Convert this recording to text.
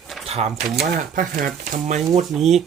ถามผมว่าพระหัตถ์ทำไมงวดนี้